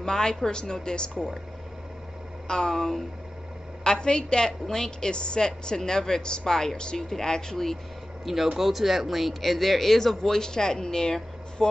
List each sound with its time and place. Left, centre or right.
0.0 s speech: centre
2.4 s a woman's voice: centre
8.5 s speech: centre